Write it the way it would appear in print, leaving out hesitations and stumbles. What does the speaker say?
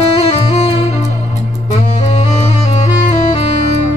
(no speech)